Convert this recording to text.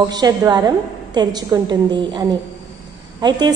మోక్షద్వారం తెరుచుకుంటుంది అని. అయితే.